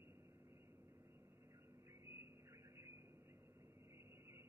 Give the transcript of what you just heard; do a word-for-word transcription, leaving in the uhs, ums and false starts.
(no speech)